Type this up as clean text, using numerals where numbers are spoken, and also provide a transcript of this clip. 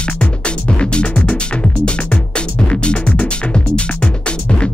(no speech)